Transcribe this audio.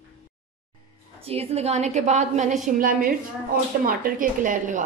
चीज़ लगाने के बाद मैंने शिमला मिर्च और टमाटर के एक लेयर लगा।